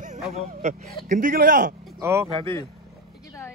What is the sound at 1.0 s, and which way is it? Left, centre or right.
Speech, right.